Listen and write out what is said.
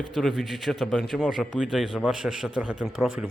Który widzicie, to będzie, może pójdę i zobaczę jeszcze trochę ten profil.